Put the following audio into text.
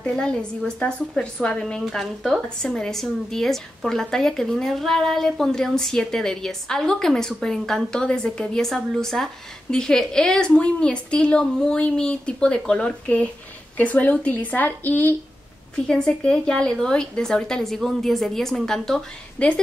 Tela, les digo, está súper suave, me encantó. Se merece un 10. Por la talla que viene rara, le pondría un 7 de 10. Algo que me súper encantó desde que vi esa blusa, dije, es muy mi estilo, muy mi tipo de color que suelo utilizar y fíjense que ya le doy, desde ahorita les digo, un 10 de 10, me encantó. De este